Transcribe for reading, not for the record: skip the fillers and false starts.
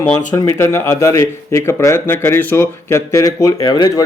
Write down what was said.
Monsoon મીટરના આધારે એક પ્રયત્ન કરીશું કે અત્યારે કુલ એવરેજ.